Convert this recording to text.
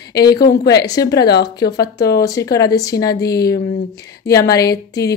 E comunque sempre ad occhio, ho fatto circa una decina di amaretti di